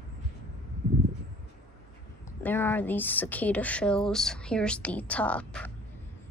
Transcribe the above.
There are these cicada shells. Here's the top.